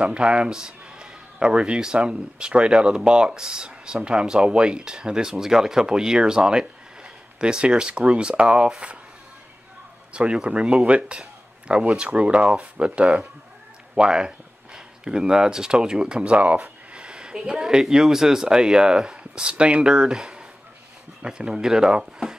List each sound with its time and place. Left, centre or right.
0.0 s a man's voice: centre
10.1 s speech: right
10.9 s a sound: right
11.8 s a man's voice: right